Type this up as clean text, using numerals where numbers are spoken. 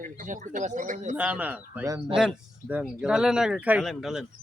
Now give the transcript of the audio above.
না না ভাই। দেন। দেন। ডালেন আগে খাই। ডালেন ডালেন।